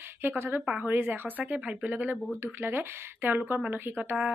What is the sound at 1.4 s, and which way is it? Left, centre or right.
Speech, centre.